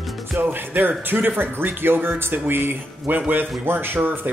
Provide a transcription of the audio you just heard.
So there are two different Greek yogurts that we went with. We weren't sure if they